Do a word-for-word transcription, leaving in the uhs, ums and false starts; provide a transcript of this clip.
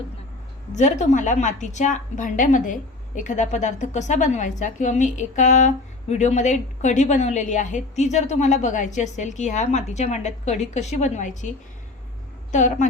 जर तुम्हाला मातीच्या भांड्यामध्ये एखादा पदार्थ कसा बनवायचा किंवा मी एका व्हिडिओमध्ये कढी बनवलेली आहे, ती जर तुम्हाला बघायची असेल की ह्या मातीच्या भांड्यात कढी कशी बनवायची, तर.